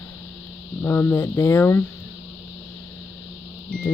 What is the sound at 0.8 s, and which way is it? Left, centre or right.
Speech, centre.